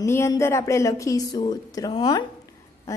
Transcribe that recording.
ની અંદર આપણે લખીશું 3.